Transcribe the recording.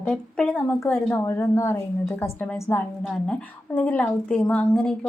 അപ്പോൾ എപ്പോഴും നമുക്ക് വരുന്ന ഓർഡർ എന്ന് പറയുന്നത് കസ്റ്റമൈസ്ഡ് ആയതുകൊണ്ട് തന്നെ ഒന്നെങ്കിൽ ലവ് തീം അങ്ങനെയൊക്കെ.